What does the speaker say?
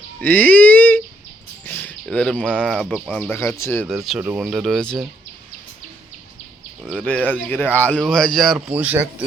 এদের মা আব্বা পান্তা খাচ্ছে, এদের ছোট বোনটা রয়েছে। এদের আজকের আলু ভাজা আর পুঁই শাক।